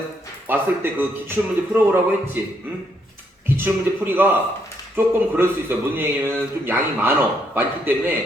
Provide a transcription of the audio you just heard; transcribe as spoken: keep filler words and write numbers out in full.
왔을 때 그 기출문제 풀어보라고 했지. 응? 기출문제 풀이가 조금 그럴 수 있어. 무슨 얘기냐면 좀 양이 많어. 많기 때문에.